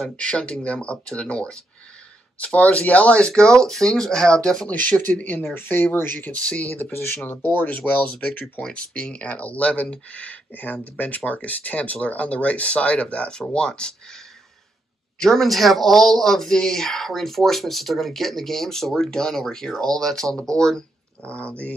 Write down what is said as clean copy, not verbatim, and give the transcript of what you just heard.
shunting them up to the north. As far as the Allies go, things have definitely shifted in their favor. As you can see, the position on the board as well as the victory points being at 11, and the benchmark is 10, so they're on the right side of that for once. Germans have all of the reinforcements that they're going to get in the game, so we're done over here. All that's on the board. The